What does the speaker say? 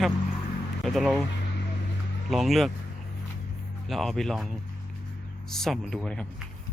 ครับ เดี๋ยวเรา ลองเลือก แล้วเอาไปลอง ซ่อมมันดูนะครับ